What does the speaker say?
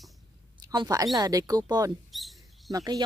Không phải là Dekopon mà cái.